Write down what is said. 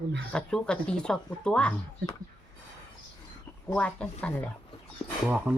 กะสู้กะตีซอยกูตัว กูว่าจังซั่นแหละ บอก